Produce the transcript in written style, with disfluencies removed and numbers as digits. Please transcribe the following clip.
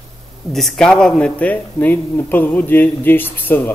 Discover нали, първо DHCP сървър.